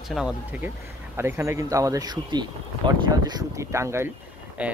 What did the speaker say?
আমাদের থেকে। আর এখানে কিন্তু আমাদের সুতি, অরিজিনাল যে সুতি টাঙ্গাইল।